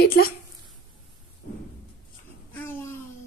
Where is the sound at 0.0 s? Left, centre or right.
Left.